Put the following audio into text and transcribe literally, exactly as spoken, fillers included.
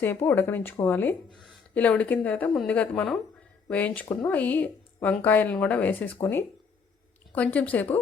సేపు ఉడకనించుకోవాలి. ఇలా ఉడికిన తర్వాత ముందుగా మనం వేయించుకున్న ఈ వంకాయలను కూడా వేసేసుకొని కొంచెం సేపు.